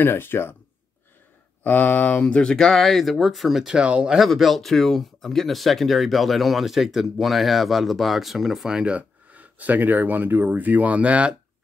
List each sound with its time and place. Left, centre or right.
0.0 s speech: left
1.6 s speech: left; by 4.2 s centre
4.2 s speech: centre